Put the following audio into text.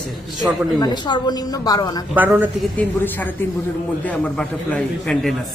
সর্বনিম্ন। মানে সর্বনিম্ন 12 আনা। 12 আনা থেকে 3 ভরি, 3.5 ভরির মধ্যে আমার বাটারফ্লাই প্যান্ডেল আছে।